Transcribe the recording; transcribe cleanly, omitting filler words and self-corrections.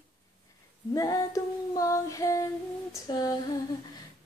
แม้ต้องมองเห็นเธอ